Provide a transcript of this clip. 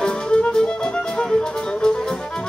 (no speech)